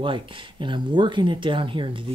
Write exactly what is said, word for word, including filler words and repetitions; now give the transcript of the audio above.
White, and I'm working it down here into